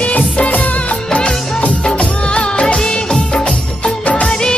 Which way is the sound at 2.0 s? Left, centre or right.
Left.